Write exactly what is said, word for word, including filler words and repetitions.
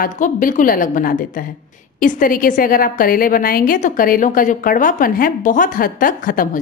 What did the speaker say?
को बिल्कुल अलग बना देता है। इस तरीके से अगर आप करेले बनाएंगे तो करेलों का जो कड़वापन है बहुत हद तक खत्म हो।